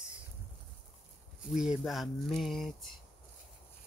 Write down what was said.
We are met.